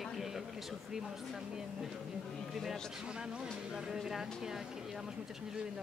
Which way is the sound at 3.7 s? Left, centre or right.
Centre.